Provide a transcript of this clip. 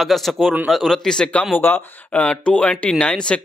अगर स्कोर 29 से कम होगा, 29 से।